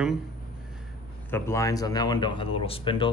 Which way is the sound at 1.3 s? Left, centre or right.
Centre.